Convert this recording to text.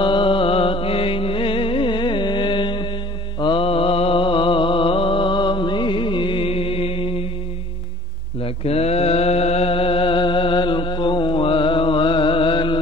آمين. لك القوة.